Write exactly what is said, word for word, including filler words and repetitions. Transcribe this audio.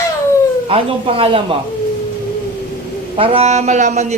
Anong pangalan mo? Para malaman nila.